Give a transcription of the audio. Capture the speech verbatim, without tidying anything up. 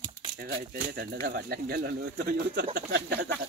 तेका तेज्या संडासा फाटल्यान गेलो न्हू, तो येवचो संडासा.